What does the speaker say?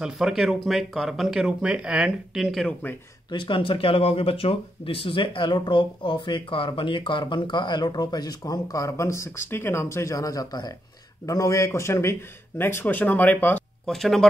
Sulphur के रूप में, कार्बन के रूप में एंड टिन के रूप में। तो इसका आंसर क्या लगाओगे बच्चों? This is a allotrope of a carbon. ये कार्बन का एलोट्रोप है जिसको हम कार्बन 60 के नाम से जाना जाता है। डन हो गया ये क्वेश्चन भी। नेक्स्ट क्वेश्चन हमारे पास क्वेश्चन नंबर